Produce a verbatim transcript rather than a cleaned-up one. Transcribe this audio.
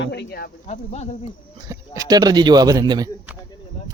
Strategy જોવા બધાને તમે.